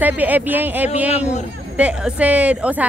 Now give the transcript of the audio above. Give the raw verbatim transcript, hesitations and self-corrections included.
Es bien, es bien, te, se, o sea,